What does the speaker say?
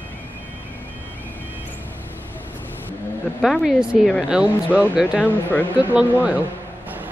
The barriers here at Elmswell go down for a good long while.